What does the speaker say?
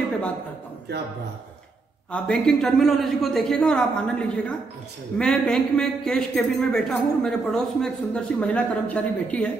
पे बात करता हूँ। क्या बात है। आप बैंकिंग टर्मिनोलॉजी को देखिएगा और आप आनंद लीजिएगा। मैं बैंक में कैश केबिन में बैठा हूँ और मेरे पड़ोस में एक सुंदर सी महिला कर्मचारी बैठी है।